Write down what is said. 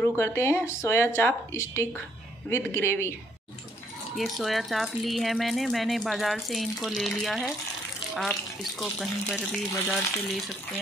शुरू करते हैं सोया चाप stick with gravy. ये सोया चाप ली है मैंने बाज़ार से इनको ले लिया है। आप इसको कहीं पर भी बाज़ार से ले सकते हैं।